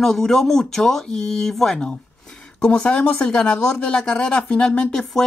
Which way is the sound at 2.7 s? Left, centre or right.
Left.